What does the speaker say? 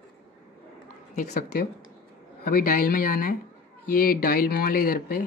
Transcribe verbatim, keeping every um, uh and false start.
देख सकते हो। अभी डायल में जाना है, ये डायल मॉल है इधर पे।